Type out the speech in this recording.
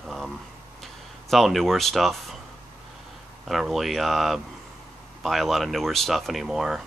It's all newer stuff. I don't really buy a lot of newer stuff anymore.